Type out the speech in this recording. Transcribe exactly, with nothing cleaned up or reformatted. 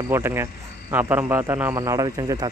போட்டேங்க. அப்புறம் பார்த்தா நாம் நடவு செஞ்ச.